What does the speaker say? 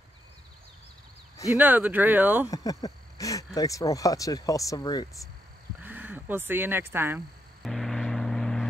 You know the drill. Thanks for watching Wholesome Roots. We'll see you next time.